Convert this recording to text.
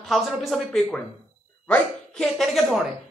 1000 rupees আমি pay' কৰিম, right? সেই তেনেকে ধৰণে।